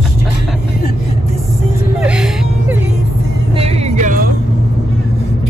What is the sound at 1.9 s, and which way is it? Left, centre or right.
Music, centre.